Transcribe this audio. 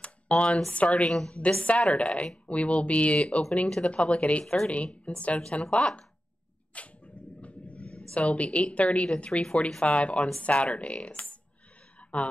On starting this Saturday, we will be opening to the public at 8:30 instead of 10 o'clock. So it'll be 8:30 to 3:45 on Saturdays.